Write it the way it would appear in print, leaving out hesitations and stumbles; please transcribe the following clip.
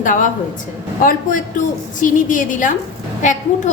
দেওয়া হয়েছে। অল্প একটু চিনি দিয়ে দিলাম, এক মুঠো।